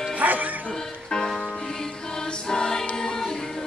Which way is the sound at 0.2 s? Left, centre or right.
Right.